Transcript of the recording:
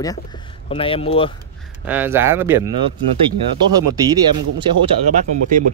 Nhé. Hôm nay em mua giá nó biển tỉnh tốt hơn một tí thì em cũng sẽ hỗ trợ các bác thêm một.